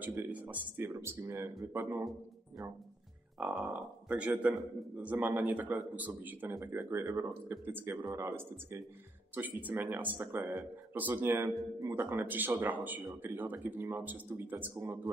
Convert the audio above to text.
By i asi z té Evropské unie vypadnul. Jo. A takže ten Zeman na něj takhle působí, že ten je taky takový euroskeptický, eurorealistický, což víceméně asi takhle je. Rozhodně mu takhle nepřišel Drahoš, jo, který ho taky vnímal přes tu víteckou notu.